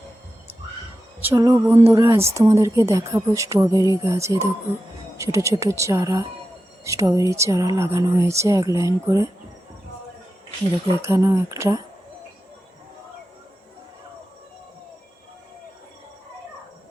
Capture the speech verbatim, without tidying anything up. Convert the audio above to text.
চলো বন্ধুরা, আজ তোমাদেরকে দেখাবো স্ট্রবেরি গাছ। এই দেখো ছোট ছোট চারা, স্ট্রবেরি চারা লাগানো হয়েছে এক লাইন করে। এই দেখো এখানেও একটা।